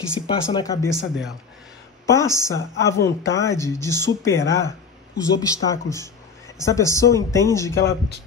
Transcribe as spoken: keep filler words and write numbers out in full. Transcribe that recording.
Que se passa na cabeça dela? Passa a vontade de superar os obstáculos. Essa pessoa entende que ela